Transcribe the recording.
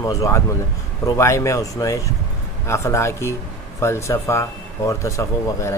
मौज़ूआत। रुबाई में हुस्न इश्क, अखलाकी, फ़लसफ़ा और तसव्वुफ़ वगैरह।